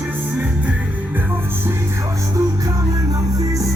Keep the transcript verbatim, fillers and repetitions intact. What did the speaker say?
Світи, не мовчіть, хоч думками на.